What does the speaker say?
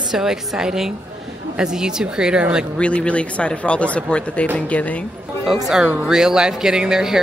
So exciting. As a YouTube creator, I'm like really, really excited for all the support that they've been giving. Folks are real life getting their hair.